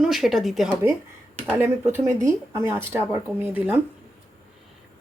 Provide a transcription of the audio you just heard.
সেটা দিতে হবে। তাহলে আমি প্রথমে দিই, আমি আঁচটা আবার কমিয়ে দিলাম।